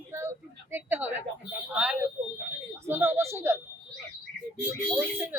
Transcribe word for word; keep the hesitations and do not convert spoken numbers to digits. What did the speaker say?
একটু দেখতে হবে। আর আসনটা অবশ্যই দরকার, অবশ্যই।